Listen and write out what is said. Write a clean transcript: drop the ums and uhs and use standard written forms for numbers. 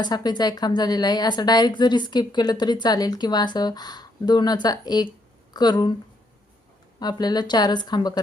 साखळीचा एक खांब झालेला आहे. असं डायरेक्ट जरी स्किप केलं तरी चालेल किंवा असं दोनाचा एक करून आपल्याला चारच खांब.